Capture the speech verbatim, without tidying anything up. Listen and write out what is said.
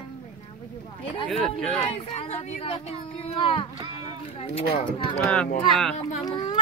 Right now with you guys. I love you Good, good. Guys. I love you guys. Mwah. I love you guys. Mwah, mwah, mwah. Mwah.